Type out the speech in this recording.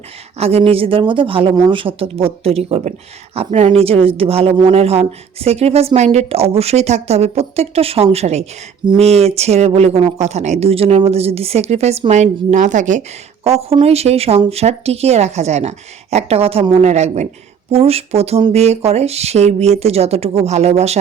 আগে নিজেদের মধ্যে ভালো মনুষ্যত্ব বোধ তৈরি করবেন। আপনারা নিজেরা যদি ভালো মনের হন, স্যাক্রিফাইস মাইন্ডেড অবশ্যই থাকতে হবে প্রত্যেকটা সংসারেই। মেয়ে ছেলে বলে কোনো কথা নাই, দুইজনের মধ্যে যদি স্যাক্রিফাইস মাইন্ড না থাকে কখনোই সেই সংসার টিকিয়ে রাখা যায় না। একটা কথা মনে রাখবেন, পুরুষ প্রথম বিয়ে করে, সেই বিয়েতে যতটুকু ভালোবাসা।